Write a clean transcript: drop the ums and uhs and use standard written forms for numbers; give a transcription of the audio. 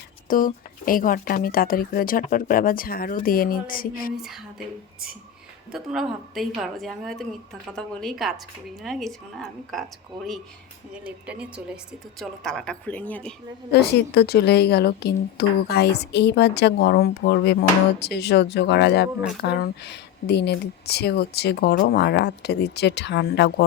তো এই ঘরটা আমি তাড়াতাড়ি করে ঝটপট করে আবার ঝাড়ও দিয়ে নিচ্ছি। আমি ছাদে উঠছি। তো তোমরা ভাবতেই পারো যে আমি হয়তো মিথ্যা কথা বলেই কাজ করি না, কিছু না, আমি কাজ করি। যে লেপটা নিয়ে চলে এসেছি। তো চলো তালাটা খুলে নিয়ে আগে। তো শীত তো চলেই গেল, কিন্তু গাইস এইবার যা গরম পড়বে মনে হচ্ছে সহ্য করা যাবে না, কারণ দিনে দিচ্ছে হচ্ছে গরম আর রাত্রে দিচ্ছে ঠান্ডা।